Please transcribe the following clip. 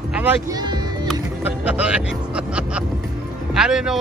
I'm like, yay! I didn't know.